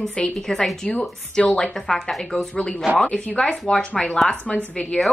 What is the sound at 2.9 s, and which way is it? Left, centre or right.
Speech, right.